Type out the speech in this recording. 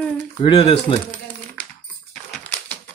Video తీస్తున్నాయి.